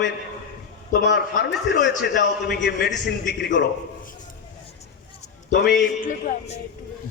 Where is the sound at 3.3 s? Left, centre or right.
Left.